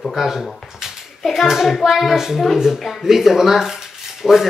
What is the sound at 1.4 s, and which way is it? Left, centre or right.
Speech, centre.